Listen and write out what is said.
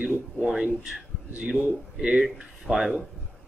0.085.